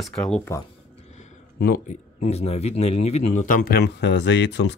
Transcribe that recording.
Скорлупа. Ну, не знаю, видно или не видно, но там прям за яйцом.